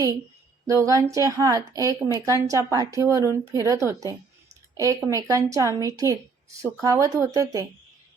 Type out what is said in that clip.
दोघांचे हात एकमेकांच्या पाठीवरून फिरत होते. एकमेकांच्या मिठीत सुखावत होते ते.